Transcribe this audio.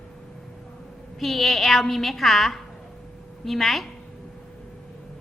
PAL มีไหมคะ มีไหม